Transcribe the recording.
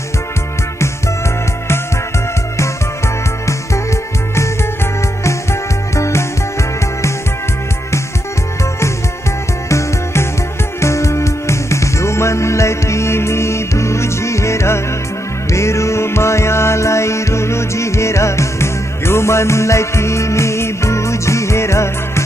यो मनलाई तिमी बुझिहेर, मेरो मायालाई रोजिहेर, यो मनलाई तिमी बुझिहेर।